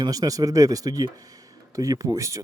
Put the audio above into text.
Почне свердлитись, тоді пустю.